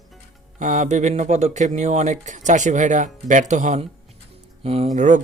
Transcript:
বিভিন্ন পদক্ষেপ নিয়েও অনেক চাষি ভাইরা ব্যর্থ হন। রোগ।